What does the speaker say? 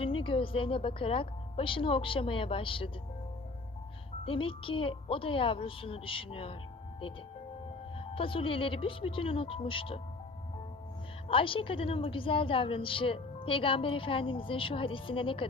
Hüzünlü gözlerine bakarak başını okşamaya başladı. Demek ki o da yavrusunu düşünüyor, dedi. Fasulyeleri büsbütün unutmuştu. Ayşe kadının bu güzel davranışı Peygamber Efendimizin şu hadisine ne kadar